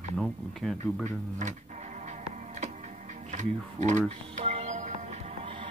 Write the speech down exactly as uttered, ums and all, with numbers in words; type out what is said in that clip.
Nope, we can't do better than that. GeForce.